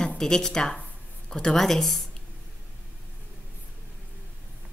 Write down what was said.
なってできた言葉です。